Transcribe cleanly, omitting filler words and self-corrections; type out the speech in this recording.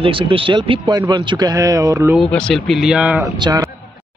देख सकते हो सेल्फी पॉइंट बन चुका है और लोगों का सेल्फी लिया जा रहा।